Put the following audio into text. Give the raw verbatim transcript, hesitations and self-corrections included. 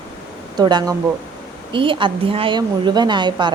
തുടങ്ങുമ്പോൾ ഈ അധ്യായം മുഴുവനായി.